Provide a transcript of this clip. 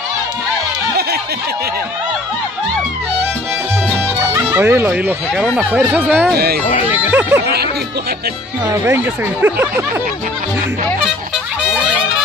Oye, y lo sacaron a fuerzas, ¿eh? Órale. Ah, véngase.